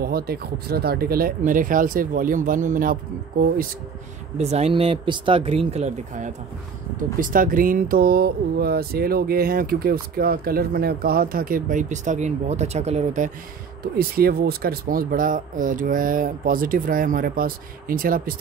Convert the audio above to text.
बहुत एक खूबसूरत आर्टिकल है। मेरे ख्याल से वॉल्यूम 1 में मैंने आपको इस डिज़ाइन में पिस्ता ग्रीन कलर दिखाया था, तो पिस्ता ग्रीन तो सेल हो गए हैं क्योंकि उसका कलर मैंने कहा था कि भाई पिस्ता ग्रीन बहुत अच्छा कलर होता है, तो इसलिए वो उसका रिस्पांस बड़ा जो है पॉजिटिव रहा है हमारे पास। इंशाल्लाह।